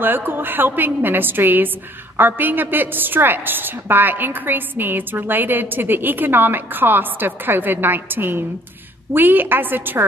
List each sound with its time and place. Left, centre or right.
0.0 s a woman's voice: right